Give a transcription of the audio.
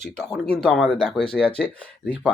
তখন কিন্তু আমাদের দেখো এসে যাচ্ছে। রিফাত।